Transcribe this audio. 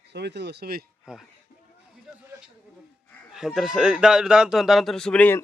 ছবি তুলবো, ছবি। হ্যাঁ, দাঁড়ান তো, দাঁড়ান তো, ছবি নেই।